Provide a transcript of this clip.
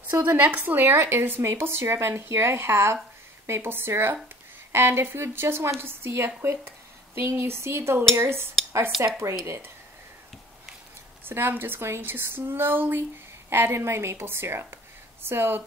So the next layer is maple syrup, and here I have maple syrup. And if you just want to see a quick thing, you see the layers are separated. So now I'm just going to slowly add in my maple syrup. So